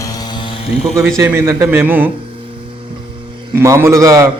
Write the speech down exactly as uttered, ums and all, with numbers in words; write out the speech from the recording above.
ఇంకొక విషయం ఏంటంటే, మేము మామూలుగా.